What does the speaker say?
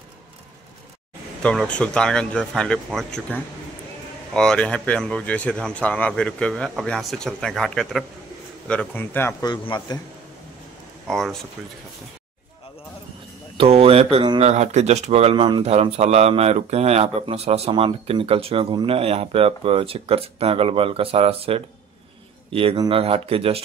तो हम लोग सुल्तानगंज जो है फाइनली पहुंच चुके हैं और यहाँ पे हम लोग जैसे धर्मशाला में अभी रुके हुए हैं। अब यहाँ से चलते हैं घाट की तरफ, उधर घूमते हैं, आपको भी घुमाते हैं और सब कुछ दिखाते हैं। तो यहीं पे गंगा घाट के जस्ट बगल में हम धर्मशाला में रुके हैं। यहाँ पे अपना सारा सामान रख के निकल चुके हैं घूमने। यहाँ पे आप चेक कर सकते हैं अगल बगल का सारा सेट। ये गंगा घाट के जस्ट।